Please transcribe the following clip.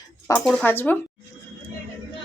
পাঁপড় ভাজবো।